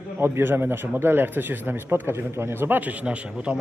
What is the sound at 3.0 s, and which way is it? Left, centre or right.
Speech, right.